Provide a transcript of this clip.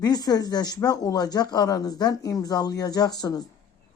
Bir sözleşme olacak aranızdan imzalayacaksınız.